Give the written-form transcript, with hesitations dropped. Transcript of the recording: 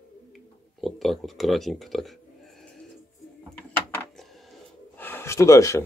Вот так вот, кратенько так. Что дальше?